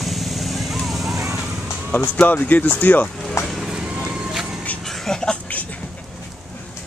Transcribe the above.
Alles klar, wie geht es dir?